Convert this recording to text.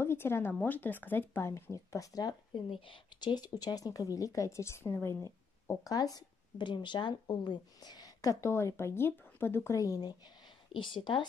Ветерана может рассказать памятник, поставленный в честь участника Великой Отечественной войны Оказ Бримжан Улы, который погиб под Украиной и считался.